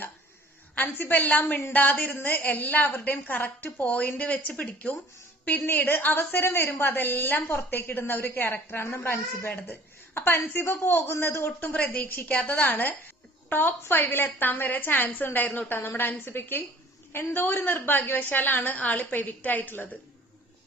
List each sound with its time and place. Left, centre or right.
0.8 s a woman's voice: left
11.7 s a woman's voice: left